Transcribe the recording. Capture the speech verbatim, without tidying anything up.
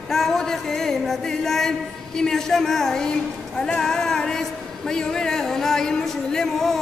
לאבותיכם לתת להם, כי מהשמיים על הארץ. ויאמר אדוני אל משה לאמור.